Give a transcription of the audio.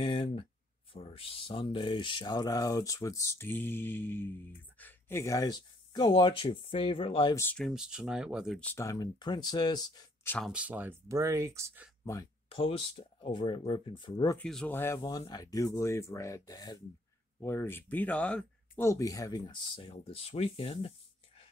In for Sunday Shoutouts with Steve. Hey guys, go watch your favorite live streams tonight, whether it's Diamond Princess, Chomps Live Breaks, my post over at Ripping for Rookies will have one. I do believe Rad Dad and Where's B-Dog will be having a sale this weekend.